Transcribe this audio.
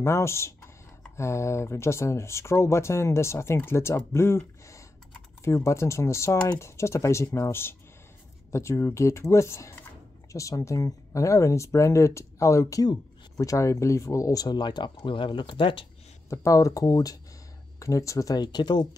Mouse, just a scroll button. This I think lit up blue. A few buttons on the side, just a basic mouse that you get with just something. And oh, and it's branded LOQ, which I believe will also light up. We'll have a look at that. The power cord connects with a kettle.